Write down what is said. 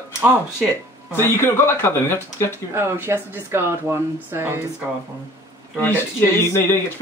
Oh, shit. So you could have got that card then. You have to give it. Oh, she has to discard one, so... I'll discard one. Do I get to choose? No, you don't get to.